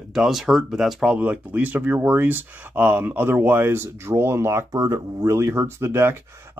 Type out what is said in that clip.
Does hurt, but that's probably like the least of your worries. Otherwise, Droll and Lockbird really hurts the deck.